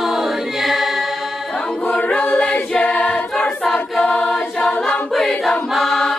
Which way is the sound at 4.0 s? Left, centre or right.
Left.